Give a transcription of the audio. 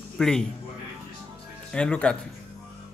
Play. And look at it.